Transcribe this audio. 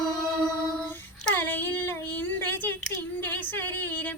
തലയില്ല ഇന്ദ്രജിത്തിന്റെ ശരീരം.